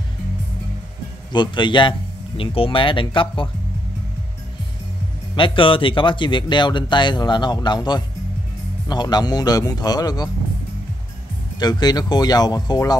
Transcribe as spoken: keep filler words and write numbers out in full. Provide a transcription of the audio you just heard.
Vượt thời gian, những cỗ máy đẳng cấp quá. Máy cơ thì các bác chỉ việc đeo lên tay thì là nó hoạt động thôi. Nó hoạt động muôn đời muôn thuở rồi có. Trừ khi nó khô dầu mà khô lâu.